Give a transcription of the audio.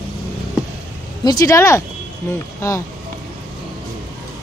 मिर्ची डाला? नहीं। हाँ।